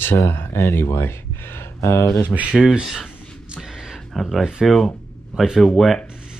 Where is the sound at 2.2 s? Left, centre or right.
Right.